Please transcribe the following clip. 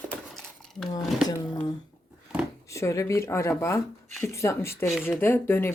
Vay canına. Şöyle bir araba 360 derecede dönebiliyor.